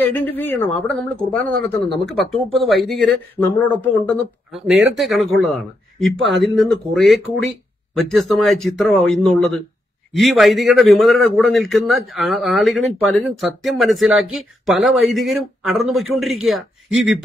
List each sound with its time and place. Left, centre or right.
0.0 s a man's voice: centre